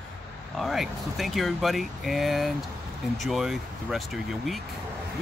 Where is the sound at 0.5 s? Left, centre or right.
Centre.